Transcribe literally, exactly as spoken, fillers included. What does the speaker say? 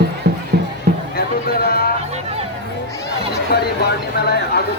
এত তারা শিববাড়ি বার্নি মেলায় আগত।